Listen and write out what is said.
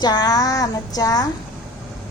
จ้านะจ๊ะ